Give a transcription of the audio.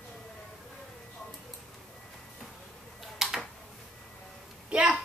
Yeah.